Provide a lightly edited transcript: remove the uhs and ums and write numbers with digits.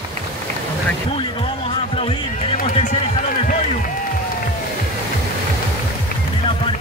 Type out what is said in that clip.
Contra el público vamos a aplaudir. Queremos tercer escalón de podio.